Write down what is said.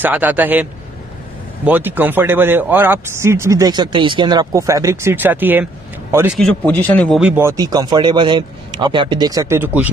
साथ आता है, बहुत ही कंफर्टेबल है। और आप सीट्स भी देख सकते हैं, इसके अंदर आपको फैब्रिक सीट्स आती है और इसकी जो पोजीशन है वो भी बहुत ही कंफर्टेबल है। आप यहाँ पे देख सकते हैं जो।